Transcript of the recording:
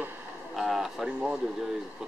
A fare in modo di